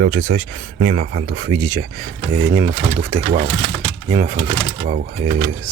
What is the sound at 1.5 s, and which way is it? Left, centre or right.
Speech, centre.